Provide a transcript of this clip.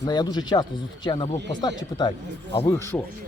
Я дуже часто зустрічаю на блокпостах чи питають: а ви що?